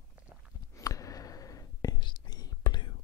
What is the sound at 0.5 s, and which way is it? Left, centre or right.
Whispering, left.